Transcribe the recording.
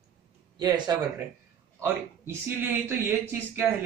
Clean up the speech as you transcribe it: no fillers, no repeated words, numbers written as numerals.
ये ऐसा बन रहा है। और इसीलिए ही तो ये चीज क्या है?